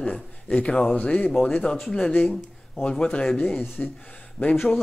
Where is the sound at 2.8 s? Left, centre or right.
Left.